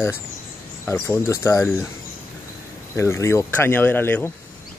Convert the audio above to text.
Al fondo está el río Cañaveralejo.